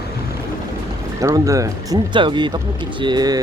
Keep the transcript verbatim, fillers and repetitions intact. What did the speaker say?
여러분들, 진짜 여기 떡볶이집.